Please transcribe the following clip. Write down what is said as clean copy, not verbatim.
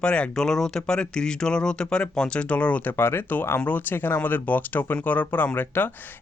পারে, $1 হতে পারে, $30 হতে পারে, $50 হতে পারে। তো আমরা হচ্ছে এখানে আমাদের বক্সটা ওপেন করার পর আমরা একটা